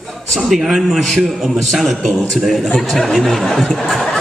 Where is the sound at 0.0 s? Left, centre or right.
Centre.